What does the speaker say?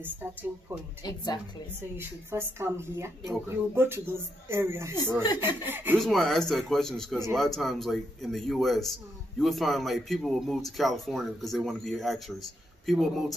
Starting point. Exactly. So you should first come here, then you go to those areas. Right. The reason why I asked that question is because a lot of times, like in the U.S., you would find like people will move to California because they want to be actors. People will move